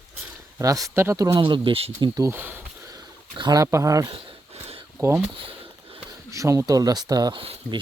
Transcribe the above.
রাস্তাটা তুলনামূলক বেশি, কিন্তু খাড়া পাহাড় কম, সমতল রাস্তা বেশি।